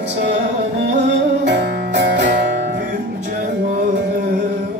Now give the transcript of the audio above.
Sultana, gül cemale.